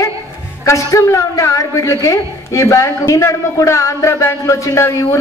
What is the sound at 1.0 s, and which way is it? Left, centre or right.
A woman's voice, left.